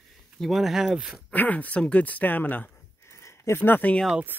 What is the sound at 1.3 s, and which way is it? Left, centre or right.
Speech, left.